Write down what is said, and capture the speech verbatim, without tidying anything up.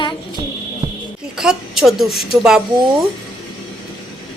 কি খাচ্ছ দুষ্টু বাবু?